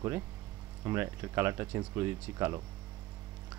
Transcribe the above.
করে আমরা এটার কালারটা চেঞ্জ করে দিচ্ছি কালো।